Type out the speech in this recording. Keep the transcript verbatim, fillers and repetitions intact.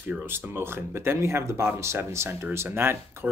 Sefiros, the Mochin. But then we have the bottom seven centers, and that